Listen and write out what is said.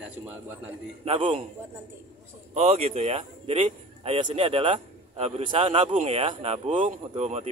Ya, cuma buat nanti. Nabung. Buat nanti. Oh gitu ya. Jadi Ayas ini adalah berusaha nabung ya, nabung untuk motivasi.